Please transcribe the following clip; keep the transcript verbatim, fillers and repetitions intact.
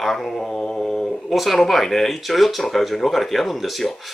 あのー、大阪の場合ね、一応よっつの会場に分かれてやるんですよ。